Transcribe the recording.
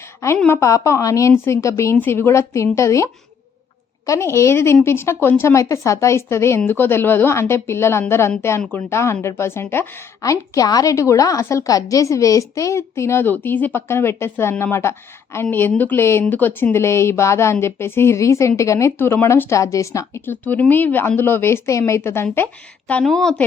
And మా పాప onions ఇంకా బీన్స్ ఇవి కూడా తింటుంది. కానీ ఏది తినిపించినా కొంచెం అయితే సతాయిస్తుంది, ఎందుకో తెలియదు. అంటే పిల్లలందరూ అంతే అనుకుంటా 100%. అండ్ క్యారెట్ కూడా అసలు కట్ చేసి వేస్తే తినదు, తీసి పక్కన పెట్టేస్తుంది అన్నమాట. అండ్ ఎందుకులే, ఎందుకు వచ్చిందిలే ఈ బాధ అని చెప్పేసి రీసెంట్గానే తురమడం స్టార్ట్ చేసిన. ఇట్లా తురిమి అందులో వేస్తే ఏమవుతుందంటే తను.